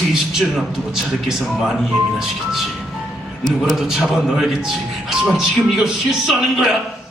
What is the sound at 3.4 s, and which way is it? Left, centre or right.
A man's voice, centre.